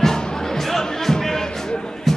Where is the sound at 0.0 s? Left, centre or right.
Centre.